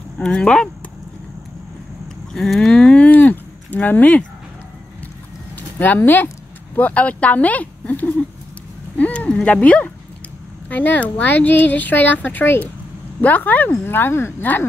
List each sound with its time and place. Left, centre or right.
0.2 s speech: centre
2.3 s speech: centre; by 4.2 s left
5.8 s speech: left